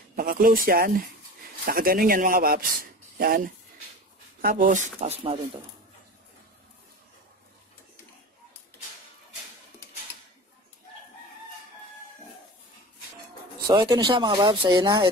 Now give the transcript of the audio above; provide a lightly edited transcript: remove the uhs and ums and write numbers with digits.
Naka-close yan. Nakaganon yan mga paps. Yan. Tapos, pasok natin to. So, ito na siya mga paps. Ayan na.